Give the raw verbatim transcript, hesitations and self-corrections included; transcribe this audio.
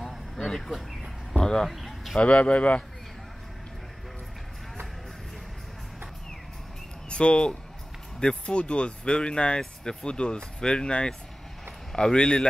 Very good. 好的，拜拜拜拜。So the food was very nice. The food was very nice. I really like.